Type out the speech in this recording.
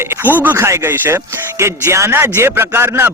ફૂગ ખાઈ ગઈ છે કે જ્યાંના જે પ્રકારના.